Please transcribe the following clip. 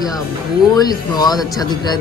बोल बहुत अच्छा दिख रहा है।